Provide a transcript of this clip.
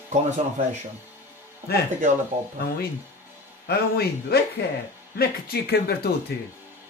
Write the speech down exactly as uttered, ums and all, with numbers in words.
Come sono fashion. A parte che ho le pop. Abbiamo vinto. Abbiamo vinto. E che? McChicken per tutti.